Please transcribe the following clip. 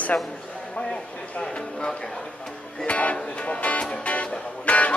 So. Oh, yeah, it's fine. Okay. Yeah.